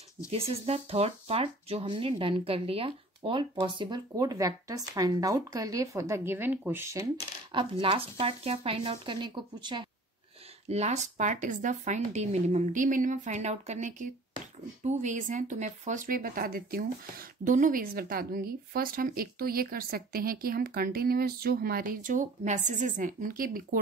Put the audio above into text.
This is the third part जो हमने done कर लिया। All possible code vectors find out कर लिए for the given question. अब लास्ट पार्ट क्या फाइंड आउट करने को पूछा है? Last part is the find D minimum. D minimum find out करने के टू वेज हैं, तो मैं फर्स्ट वे बता देती हूँ, दोनों वेज बता दूंगी। फर्स्ट हम एक तो ये कर सकते हैं कि हम कंटिन्यूअस जो हमारी जो मैसेजेस हैं उनके कोड।